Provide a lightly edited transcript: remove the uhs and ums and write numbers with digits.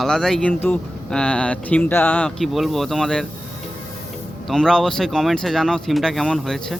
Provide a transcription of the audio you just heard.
আলাদাই কিন্তু থিমটা কি বলবো তোমাদের, তোমরা অবশ্যই কমেন্টসে জানাও থিমটা কেমন হয়েছে।